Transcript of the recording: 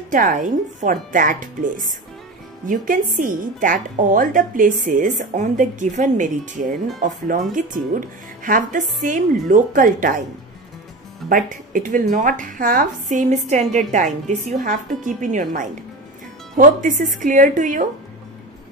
Time for that place. You can see that all the places on the given meridian of longitude have the same local time, but it will not have same standard time. This you have to keep in your mind. Hope this is clear to you.